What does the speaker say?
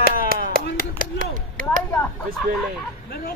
Wis bele.